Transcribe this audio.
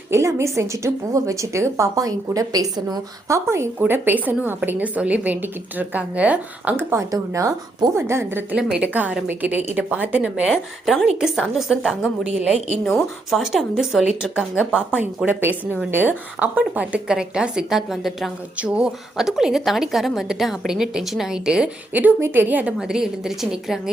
எல்லாமே செஞ்சுட்டு பூவை வச்சுட்டு பாப்பா என் கூட பேசணும், பாப்பா என் கூட பேசணும் அப்படின்னு சொல்லி வேண்டிக்கிட்டு இருக்காங்க. அங்கே பார்த்தோம்னா பூ வந்து அந்த இடத்துல மிதக்க ஆரம்பிக்குது. இதை பார்த்து நம்ம ராணிக்கு சந்தோஷம் தாங்க முடியல. இன்னும் ஃபாஸ்ட்டாக வந்து சொல்லிட்டு இருக்காங்க பாப்பா என் கூட பேசணும்னு. அப்படின்னு பார்த்து கரெக்டாக சித்தார்த் வந்துட்டுறாங்க. அச்சோ, அதுக்குள்ள இந்த தாடிக்காரன் வந்துட்டான் அப்படின்னு டென்ஷன் ஆகிட்டு எதுவுமே தெரியாத மாதிரி எழுந்திருச்சு நிற்கிறாங்க.